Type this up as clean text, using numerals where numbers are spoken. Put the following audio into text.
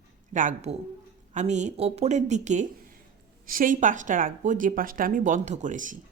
রাখবো। আমি ওপরের দিকে সেই পাশটা রাখবো যে পাশটা আমি বন্ধ করেছি।